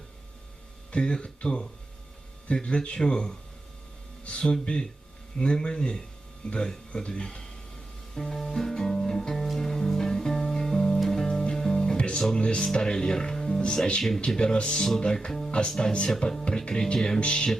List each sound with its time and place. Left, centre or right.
0.9 s speech: left
8.1 s music: centre
11.3 s music: left
12.3 s speech: left